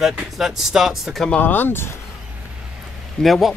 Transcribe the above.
That starts the command. Now what